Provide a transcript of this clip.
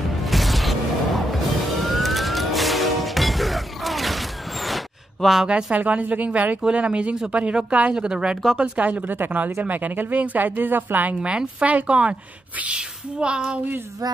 Wow guys, Falcon is looking very cool and amazing superhero guys. Look at the red goggles guys. Look at the technological mechanical wings guys. This is a flying man Falcon. Wow, he's very